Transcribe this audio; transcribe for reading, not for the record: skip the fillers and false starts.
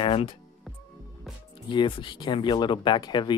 And he can be a little back heavy.